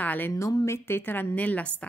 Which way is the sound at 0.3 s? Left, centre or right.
Left.